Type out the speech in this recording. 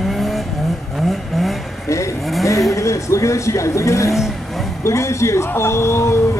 Hey, hey, look at this. Look at this, you guys. Look at this. Look at this, you guys. Oh,